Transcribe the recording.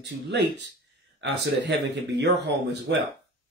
too late, so that heaven can be your home as well.